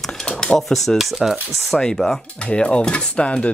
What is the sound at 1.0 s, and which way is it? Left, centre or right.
Speech, centre.